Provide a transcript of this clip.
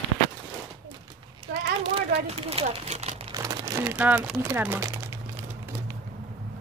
Do I add more or do I just use what's left? You can add more.